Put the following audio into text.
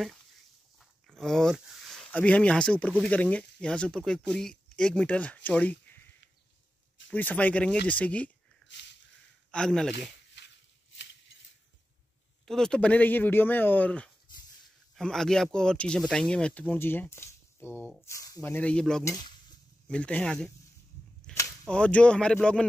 और अभी हम यहाँ से ऊपर को भी करेंगे, यहाँ से ऊपर को एक पूरी 1 मीटर चौड़ी पूरी सफाई करेंगे जिससे कि आग ना लगे। तो दोस्तों बने रहिए वीडियो में और हम आगे आपको और चीज़ें बताएंगे, महत्वपूर्ण चीज़ें। तो बने रहिए ब्लॉग में, मिलते हैं आगे। और जो हमारे ब्लॉग में।